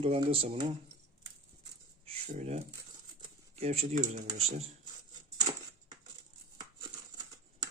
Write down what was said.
Dolandırırsa bunu şöyle gevşetiyoruz arkadaşlar.